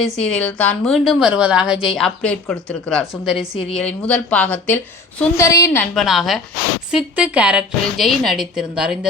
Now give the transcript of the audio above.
சீரியலில் தான் மீண்டும் வருவதாக ஜெய் அப்டேட் கொடுத்திருக்கிறார். சுந்தரி சீரியலின் முதல் பாகத்தில் சுந்தரியின் நண்பனாக சித்து கேரக்டரில் ஜெய் நடித்திருந்தார். இந்த